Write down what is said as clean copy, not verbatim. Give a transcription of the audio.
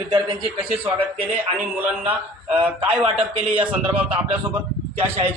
विद्यार्थ्यांचे कसे स्वागत केले आणि मुलांना काय वाटप केले या संदर्भात आपल्यासोबत त्या शाळेचे.